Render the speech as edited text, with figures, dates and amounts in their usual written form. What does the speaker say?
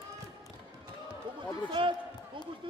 Obróć się.